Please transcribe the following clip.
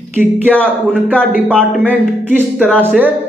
कि क्या उनका डिपार्टमेंट किस तरह से।